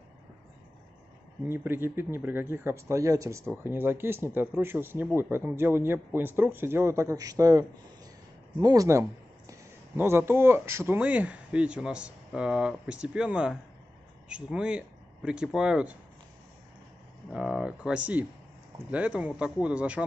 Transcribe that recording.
Не прикипит ни при каких обстоятельствах и не закиснет, и откручиваться не будет. Поэтому делаю не по инструкции, делаю так, как считаю нужным. Но зато шатуны, видите, у нас постепенно шатуны прикипают к оси. Для этого вот такую вот.